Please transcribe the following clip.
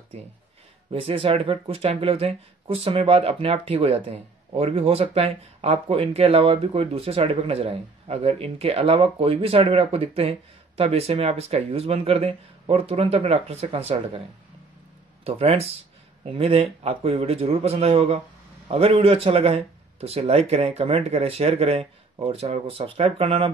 सकती हैं। वैसे साइड इफेक्ट कुछ टाइम के लिए होते हैं, कुछ समय बाद अपने आप ठीक हो जाते हैं और भी हो सकता है आपको इनके अलावा भी कोई दूसरे साइड इफेक्ट नजर आए। अगर इनके अलावा कोई भी साइड इफेक्ट आपको दिखते हैं तब ऐसे में आप इसका यूज़ बंद कर दें और तुरंत अपने डॉक्टर से कंसल्ट करें। तो फ्रेंड्स, उम्मीद है आपको ये वीडियो जरूर पसंद आया होगा। अगर वीडियो अच्छा लगा है तो इसे लाइक करें, कमेंट करें, शेयर करें और चैनल को सब्सक्राइब करना ना।